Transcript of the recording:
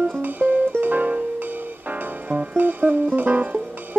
(no speech)